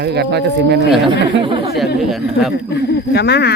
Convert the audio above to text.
คือกันว่าจะสิแม่น ครับเสียงคือกันครับ ก็มาหา